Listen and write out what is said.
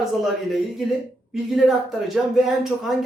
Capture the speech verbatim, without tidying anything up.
Arızalarıyla ilgili bilgileri aktaracağım ve en çok hangi